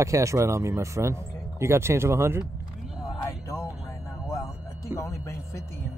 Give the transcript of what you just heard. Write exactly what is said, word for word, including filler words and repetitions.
Cash right on me, my friend. Okay, cool. You got change of a hundred? Uh, I don't right now. Well, I think I only bring fifty in.